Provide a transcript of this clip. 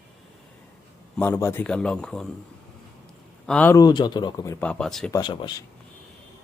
মানবাধিকার লঙ্ঘন, আরও যত রকমের পাপ আছে পাশাপাশি।